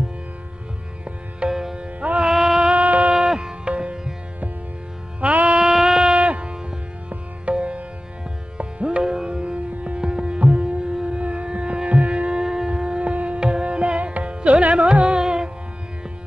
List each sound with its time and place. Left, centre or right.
1.5 s music: centre
1.8 s music: right
2.3 s music: centre
3.3 s music: right
5.2 s music: right
5.5 s a sound: centre
6.2 s music: right
14.9 s music: centre